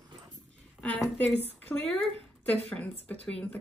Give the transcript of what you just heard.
There's clear difference between the